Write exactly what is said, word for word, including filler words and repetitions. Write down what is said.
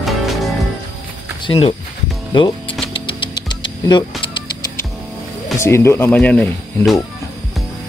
Si Induk. Induk. Induk. Si Induk namanya nih, Induk.